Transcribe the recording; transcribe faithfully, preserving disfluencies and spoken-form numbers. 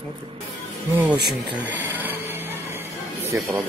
Ну, в общем-то, все продукты.